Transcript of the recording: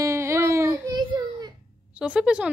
सोफे पे सोना।